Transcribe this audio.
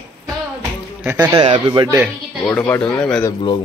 Happy birthday. Photo फाटो मैं तो ब्लॉग।